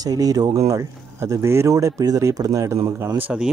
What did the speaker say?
ശൈലി രോഗങ്ങൾ അത് വേരോടെ പിഴുതെറിയപ്പെടുന്നതായിട്ട് നമുക്ക് കാണാൻ സാധിക്കും.